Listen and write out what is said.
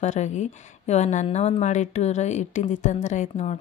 ಆಗಿ. ಇವಾಗ ನನ್ನ ಒಂದು ಮಾಡಿಟ್ಟು ಇಟ್ಟಿಂದಿತ್ತಂದ್ರೆ ಆಯ್ತು ನೋಡ್ರಿ.